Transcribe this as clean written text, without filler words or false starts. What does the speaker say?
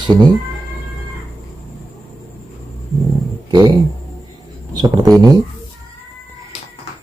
Sini. Oke, seperti ini.